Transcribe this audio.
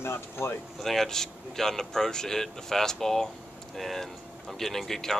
Out to play. I think I just got an approach to hit the fastball, and I'm getting in good count.